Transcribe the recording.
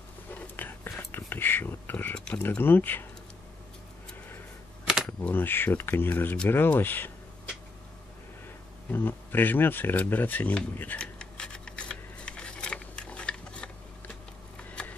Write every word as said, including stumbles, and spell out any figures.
Так, тут еще вот тоже подогнуть, чтобы у нас щетка не разбиралась. Он прижмется и разбираться не будет.